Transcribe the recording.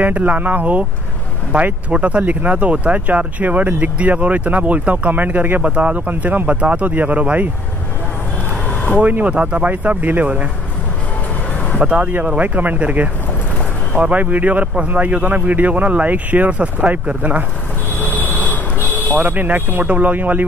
लाना हो भाई, थोड़ा सा लिखना तो होता है, 4-6 वर्ड लिख दिया करो। इतना बोलता हूँ, कमेंट करके बता दो, कम से कम बता तो दिया करो भाई। कोई नहीं बताता भाई, सब ढीले हो रहे हैं, बता दिया करो भाई कमेंट करके। और भाई वीडियो अगर पसंद आई हो तो ना वीडियो को ना लाइक शेयर और सब्सक्राइब कर देना। और अपनी next moto vlogging वाली।